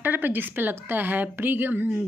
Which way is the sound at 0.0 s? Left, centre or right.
Right.